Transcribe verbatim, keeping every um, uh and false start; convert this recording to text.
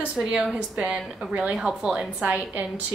This video has been a really helpful insight into